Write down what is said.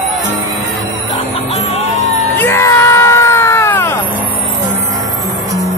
Yeah!